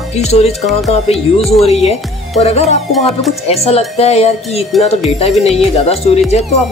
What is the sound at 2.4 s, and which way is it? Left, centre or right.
Speech, left.